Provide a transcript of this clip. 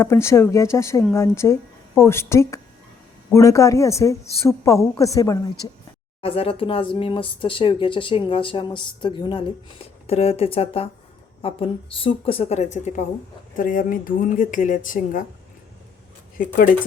आपण शेवग्याच्या शेंगांचे पौष्टिक गुणकारी असे सूप पाहू कसे बनवायचे. बाजारातून आज मी मस्त शेवग्याच्या शेंगा अशा मस्त घेऊन आले. तर त्याचं आता आपण सूप कसं करायचं ते पाहू. तर या मी धुवून घेतलेल्या आहेत शेंगा. हे कडेचं.